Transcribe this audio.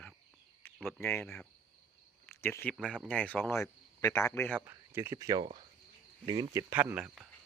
รถใหญ่นะครับ70นะครับใหญ่200ไปตักเลยครับ70เที่ยว17,000นะครับ